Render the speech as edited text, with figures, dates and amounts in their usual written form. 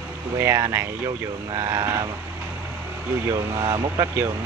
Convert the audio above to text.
Que này vô vườn múc đất vườn.